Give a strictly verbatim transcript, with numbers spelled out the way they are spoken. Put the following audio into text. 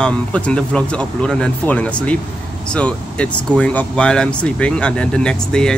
Um, putting the vlog to upload and then falling asleep. So it's going up while I'm sleeping, and then the next day I